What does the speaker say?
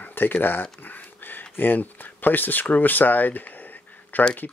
Take it out and place the screw aside. Try to keep